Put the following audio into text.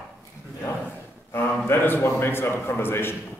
Yeah? That is what makes up a conversation.